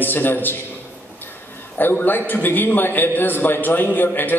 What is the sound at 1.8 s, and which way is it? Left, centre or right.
A man's voice, left.